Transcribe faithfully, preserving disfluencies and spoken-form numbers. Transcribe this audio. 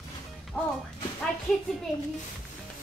Oh, my kitchen.